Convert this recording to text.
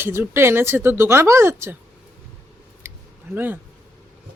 খেজুরটা এনেছে, তোর দোকানে পাওয়া যাচ্ছে? ভালোই না।